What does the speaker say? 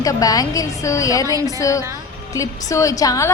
ఇంకా bangles, ear rings, clips చాలా.